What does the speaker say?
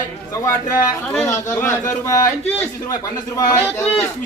18.25, 2000 रुपये, 25 रुपये, 50 रुपये.